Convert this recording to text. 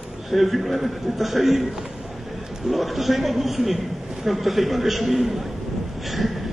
חייבים להם את החיים, לא רק את החיים הרוחניים, גם את החיים הגשמיים.